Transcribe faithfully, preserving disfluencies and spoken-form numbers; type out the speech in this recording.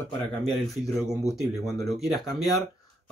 Para cambiar el filtro de combustible cuando lo quieras cambiar.